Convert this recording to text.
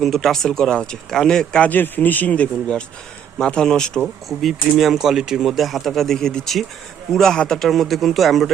কিন্তু টার্সেল করা আছে। কানে কাজের ফিনিশিং দেখুন ভিউয়ার্স, মাথা নষ্ট, খুবই প্রিমিয়াম কোয়ালিটির মধ্যে। হাতাটা দেখিয়ে দিচ্ছি, পুরো হাতাটার মধ্যে কিন্তু এমব্রয়ডারি।